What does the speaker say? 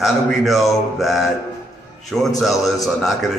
How do we know that short sellers are not going to